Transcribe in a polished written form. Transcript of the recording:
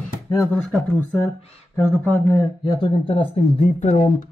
Je to troška prúser. Každopádne ja to idem teraz tým deeperom.